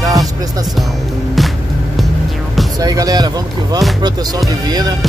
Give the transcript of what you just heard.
As prestações. Isso aí, galera, vamos que vamos, proteção divina.